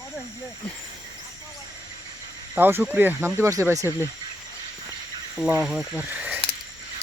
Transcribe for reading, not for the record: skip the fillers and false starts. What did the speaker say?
তাও শুক্রিয়া, নামতে পারছি ভাই সেফলি। আল্লাহু আকবার।